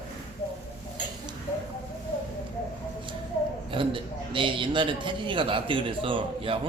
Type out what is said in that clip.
야, 근데 내 옛날에 태진이가 나한테 그랬어. 야,